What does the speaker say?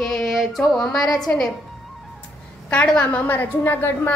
કે જો અમારા છે ને કાઢવામાં અમારા જુનાગઢમાં.